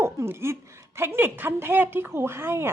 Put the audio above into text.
อีเทคนิคขั้นเทพที่ครูให้อะ